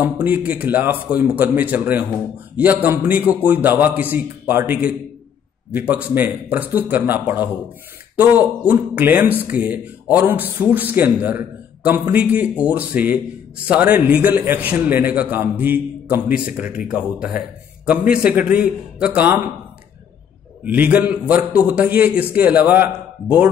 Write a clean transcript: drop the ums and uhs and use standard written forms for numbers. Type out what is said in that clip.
Company के खिलाफ कोई मुकदमे चल रहे हों या कंपनी को कोई दावा किसी पार्टी के विपक्ष में प्रस्तुत करना पड़ा हो, तो उन क्लेम्स के और उन सूट्स के अंदर कंपनी की ओर से सारे लीगल एक्शन लेने का काम भी कंपनी सेक्रेटरी का होता है। कंपनी सेक्रेटरी का काम लीगल वर्क तो होता ही है, इसके अलावा बोर्ड।